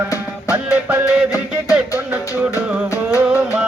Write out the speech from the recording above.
పల్లె పల్లె తిరిగి కైకొన్న చూడు ఓ.